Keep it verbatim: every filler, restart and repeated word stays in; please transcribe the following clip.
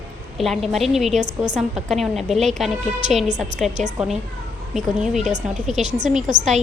ఇలాంటి మరిన్ని వీడియోస్ కోసం పక్కనే ఉన్న బెల్ ఐకాన్ని క్లిక్ చేయండి. సబ్స్క్రైబ్ చేసుకొని మీకు new videos notifications మీకు వస్తాయి.